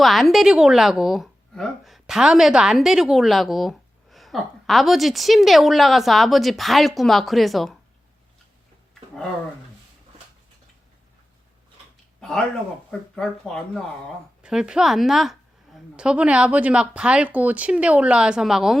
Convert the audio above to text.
안 데리고 올라고. 어? 다음에도 안 데리고 올라고. 아버지 침대에 올라가서 아버지 밟고 막 그래서. 아, 발로가 별표 안 나. 별표 안 나? 저번에 아버지 막 밟고 침대에 올라와서 막.